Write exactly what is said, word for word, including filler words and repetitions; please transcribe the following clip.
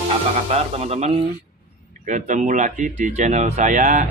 Apa kabar teman-teman? Ketemu lagi di channel saya.